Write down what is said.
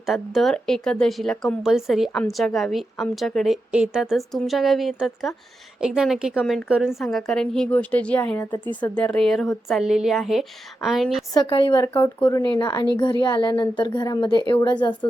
दर एकादशीला कंपल्सरी आमच्या गावी आमच्याकडे येतातच. तुमच्या गावी येतात का? एकदा नक्की कमेंट करून सांगा, कारण ही गोष्ट जी आहे ना तर ती सध्या रेअर होत चाललेली आहे. आणि सकाळी वर्कआउट करून येणं आणि घरी आल्यानंतर घरामध्ये एवढा जास्त.